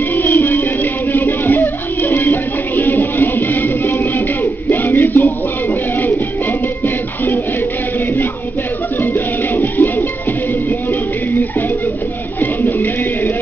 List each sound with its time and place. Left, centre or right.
0.1 s music: left
8.9 s music: left
10.7 s music: left
12.4 s bird: left